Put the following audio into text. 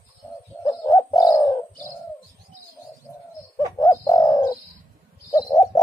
(no speech)